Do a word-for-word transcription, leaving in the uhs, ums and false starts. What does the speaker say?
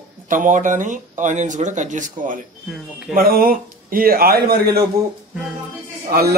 టమాటాని onions కూడా cut చేసుకోవాలి. Okay. మనము ఈ ఆయిల్ మరిగేలోపు అల్లం.